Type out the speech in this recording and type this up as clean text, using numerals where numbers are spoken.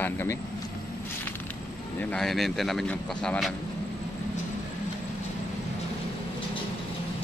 Kami. Yan, hinihintay namin yung kasama namin.